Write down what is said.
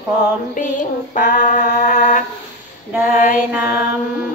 ของปิ้งปลา ได้นำ